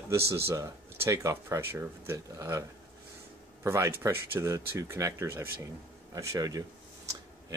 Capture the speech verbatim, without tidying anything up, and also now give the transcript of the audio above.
This is a takeoff pressure that uh, provides pressure to the two connectors I've seen, I've showed you.